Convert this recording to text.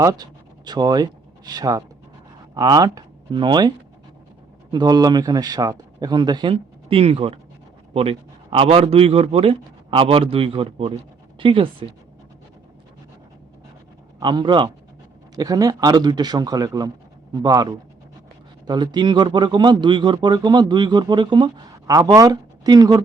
5 6 7 8 9, ধরলাম এখানে 7। এখন দেখেন 3 ঘর পরে আবার 2 ঘর পরে আবার 2 ঘর পরে, ঠিক আছে। আমরা এখানে আরো দুইটা সংখ্যা লিখলাম 12। তাহলে 3 ঘর পরে কমা, 2 ঘর পরে কমা, 2 ঘর পরে কমা, আবার 3 ঘর।